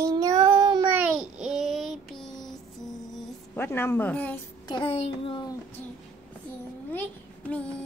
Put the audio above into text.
Know my ABCs. What number? Next time, won't you sing with me?